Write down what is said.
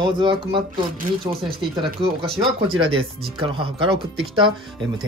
ノーズワークマットに挑戦していただくお菓子はこちらです。実家の母から送ってきた無添